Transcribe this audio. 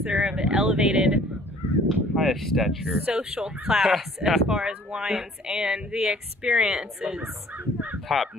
They're of an elevated highest stature social class as far as wines, and the experience is top.